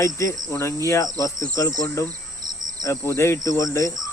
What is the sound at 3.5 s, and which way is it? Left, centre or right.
Speech, left.